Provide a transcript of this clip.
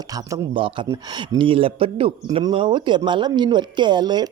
ถามต้องบอกครับนะนี่แหละปลาดุกนะมาว่าเกิดมาแล้วมีหนวดแก่เลย